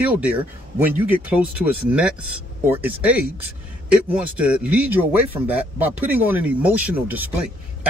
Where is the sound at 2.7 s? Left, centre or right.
Centre.